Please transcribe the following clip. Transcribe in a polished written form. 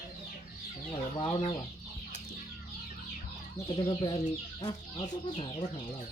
200 ก็บ่เอานะว่ะ มันก็จะไปอัน อ่ะ เอาสัก 1,500 ก็ 1,500 แล้ว